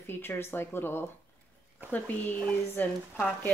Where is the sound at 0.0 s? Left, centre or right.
Left.